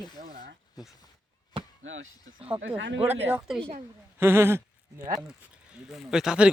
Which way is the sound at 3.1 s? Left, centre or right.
Right.